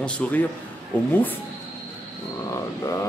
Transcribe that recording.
Sourire au Mouf. Voilà.